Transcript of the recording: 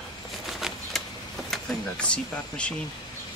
I think that CPAP machine.